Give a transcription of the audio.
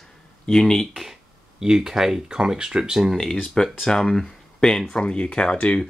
unique UK comic strips in these, but being from the UK, I do